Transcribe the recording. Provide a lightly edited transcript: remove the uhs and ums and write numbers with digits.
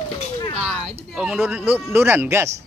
Nah, itu dia. Oh, mundur, munduran gas.